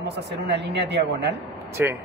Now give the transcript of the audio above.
Vamos a hacer una línea diagonal. Sí.